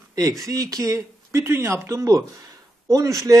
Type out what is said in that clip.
Eksi 2. Bütün yaptığım bu. 13L.